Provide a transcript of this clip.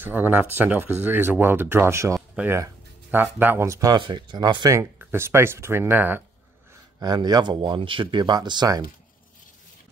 I'm going to have to send it off because it is a welded drive shaft. But yeah, that one's perfect. And I think the space between that and the other one should be about the same.